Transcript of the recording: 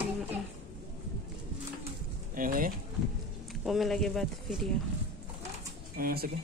Ayo lagi. Umi lagi buat video. Masuk ya.